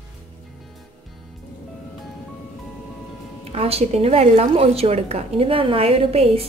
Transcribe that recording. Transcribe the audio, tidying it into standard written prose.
ആവശ്യത്തിന് വെള്ളം ഒഴിച്ചു കൊടുക്കുക. ഇനി നന്നായി ഒരു പേസ്റ്റ്.